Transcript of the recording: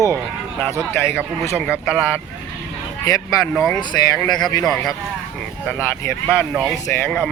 น่าสนใจครับคุณผู้ชมครับ ตลาด เห็ดบ้านหนองแสงนะครับ พี่น้องครับ ตลาดเห็ดบ้านหนองแสง